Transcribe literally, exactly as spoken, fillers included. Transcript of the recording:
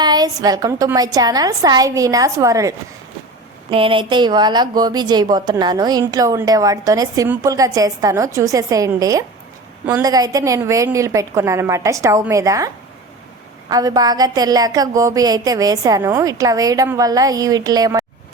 Guys, welcome to my channel Sai Veena's World. నేనైతే ఇవాళ గోబీ చేయబోతున్నాను. ఇంట్లో ఉండే వాటితోనే సింపుల్గా చేస్తాను, చూసేసేయండి. ముందుగా అయితే నేను వేడి నీళ్ళు పెట్టుకున్నాను అనమాట స్టవ్ మీద. అవి బాగా తెల్లాక గోబీ అయితే వేశాను. ఇట్లా వేయడం వల్ల ఈ వీటిలో ఏమ.